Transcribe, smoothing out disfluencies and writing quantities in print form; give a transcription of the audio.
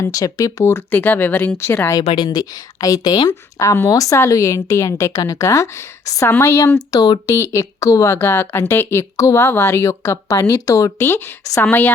అని చెప్పి పూర్తిగా వివరించి రాయబడింది. అయితే ఆ మోసాలు ఏంటి అంటే కనుక సమయంతోటి ఎక్కువగా అంటే ఎక్కువ వారి యొక్క పనితోటి సమయాన్ని.